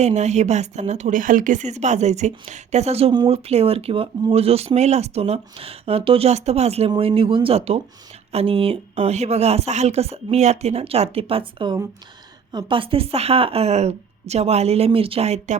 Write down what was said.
ना हे भाजताना थोडे हलकेसेच भाजायचे. त्याचा जो मूळ फ्लेवर किंवा मूळ जो स्मेल असतो ना तो जास्त भाजल्यामुळे निघून जातो. आणि हे बघा, असं हलकंसं मी यात आहे ना 4 ते 5, 5 ते 6 ज्या वाळलेल्या मिरच्या आहेत त्या.